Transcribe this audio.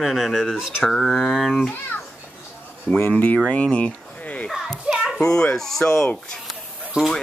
And it has turned windy, rainy. Hey, who is soaked? Who